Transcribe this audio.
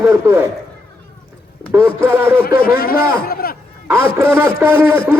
लढतोय. डोक्याला डोकं भिडलं, आक्रमकता आणि.